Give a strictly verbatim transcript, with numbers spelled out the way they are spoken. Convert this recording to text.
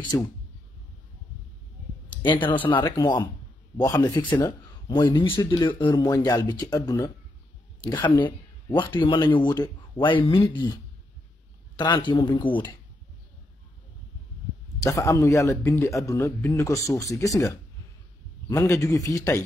Fixé wul. International rek moo am boo xam ne fixé na, mooy ni ñu séddalee heure mondiale bi ci àdduna, nga xam ne waxtu yi mën nañu wuute, waaye minute yi trente yi moom duñ ko wuute. Dafa am nu Yàlla bind àdduna, bind ko suuf si. Gis nga, mën nga jóge fii tey.